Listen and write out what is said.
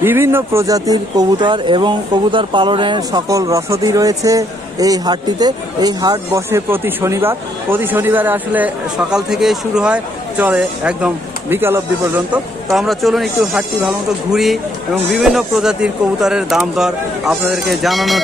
বিভিন্ন প্রজাতির কবুতর এবং কবুতর পালনের সকল রসদই রয়েছে এই হাটটিতে। এই হাট বসে প্রতি শনিবার। প্রতি শনিবারে আসলে সকাল থেকে শুরু হয়, চলে একদম বিকাল অবধি পর্যন্ত। তো আমরা চলুন একটু হাটটি ভালো মতো ঘুরি এবং বিভিন্ন প্রজাতির কবুতরের দাম দর আপনাদেরকে জানানোর।